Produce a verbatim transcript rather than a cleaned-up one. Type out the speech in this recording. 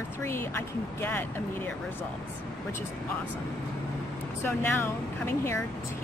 Three, I can get immediate results, which is awesome. So now coming here,